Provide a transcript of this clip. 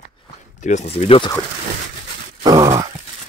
Интересно, заведется хоть?